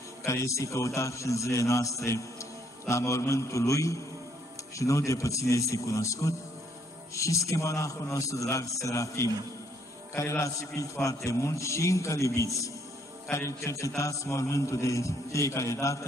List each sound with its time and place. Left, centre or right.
0.2 s a man's voice: left